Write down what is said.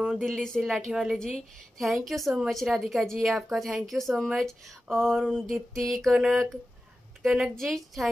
Delhi से लाठी वाले जी, thank you so much. Radhika ji आपका thank you so much. और दीप्ति, कनक जी।